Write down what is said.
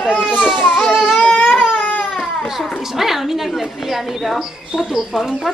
Velünk közösen születésnapi. És ajánlom mindenkinek figyelmébe a fotófalunkat.